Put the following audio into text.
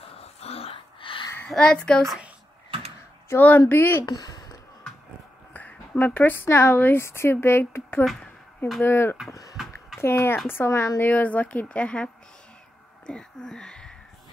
Let's go. Joel Embiid. My personality is too big to put a little can't, so Mountain Dew is lucky to have.